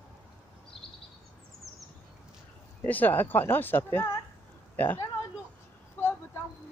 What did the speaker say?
It's quite nice up here. Yeah. Then I looked further down.